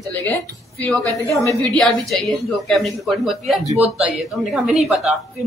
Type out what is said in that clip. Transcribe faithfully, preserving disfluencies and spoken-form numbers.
चले गए। फिर वो कहते कि हमें V D R भी चाहिए, जो कैमरे की रिकॉर्डिंग होती है वो चाहिए। तो हमने कहा हमें नहीं पता। फिर।